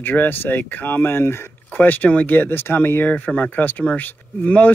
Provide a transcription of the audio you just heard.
Address a common question we get this time of year from our customers. Most